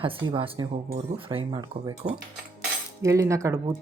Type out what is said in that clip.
ಹಸಿ ವಾಸನೆ ಹೋಗೋವರೆಗೂ ಫ್ರೈ ಮಾಡ್ಕೋಬೇಕು. ಎಳ್ಳಿನ ಕಡುಬು.